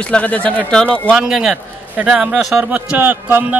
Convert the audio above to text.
লাগিয়ে দিয়েছেন। এটা হলো ওয়ান গ্যাংয়ের, এটা আমরা সর্বোচ্চ কম।